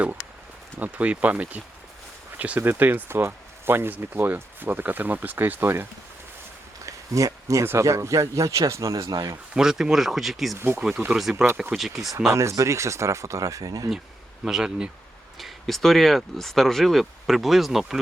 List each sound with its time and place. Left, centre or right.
0.8 s speech: right
3.1 s speech: right
6.8 s a sound: right
7.8 s speech: right
9.6 s speech: centre
10.6 s speech: right
11.2 s speech: centre
12.3 s speech: right
14.4 s speech: centre